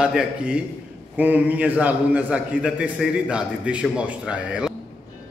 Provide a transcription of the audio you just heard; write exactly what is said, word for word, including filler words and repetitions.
Aqui com minhas alunas aqui da terceira idade. Deixa eu mostrar ela.